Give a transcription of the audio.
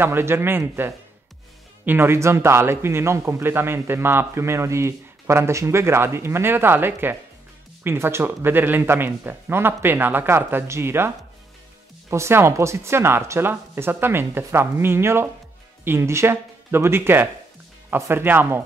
Leggermente in orizzontale, quindi non completamente ma più o meno di 45 gradi, in maniera tale che, quindi faccio vedere lentamente, non appena la carta gira possiamo posizionarcela esattamente fra mignolo, indice, dopodiché afferriamo.